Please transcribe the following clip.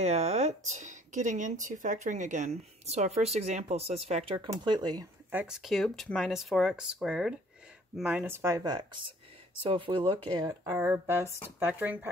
At getting into factoring again. So our first example says factor completely. X cubed minus 4x squared minus 5x. So if we look at our best factoring